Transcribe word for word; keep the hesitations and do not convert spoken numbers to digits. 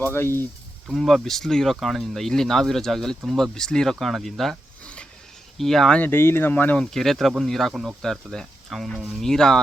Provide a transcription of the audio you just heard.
ಅವಾಗ ಈ ತುಂಬ ಬಿಸಿಲು ಇರೋ ಕಾರಣದಿಂದ, ಇಲ್ಲಿ ನಾವಿರೋ ಜಾಗದಲ್ಲಿ ತುಂಬ ಬಿಸಿಲು ಇರೋ ಕಾರಣದಿಂದ ಈ ಆನೆ ಡೈಲಿ ನಮ್ಮ ಆನೆ ಒಂದು ಕೆರೆ ಹತ್ರ ಬಂದು ನೀರು ಹಾಕೊಂಡು ಹೋಗ್ತಾ ಇರ್ತದೆ. ಅವನು ನೀರು.